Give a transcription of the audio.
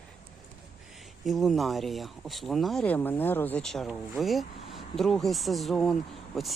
І лунарія. Ось лунарія мене розочаровує другий сезон. Оці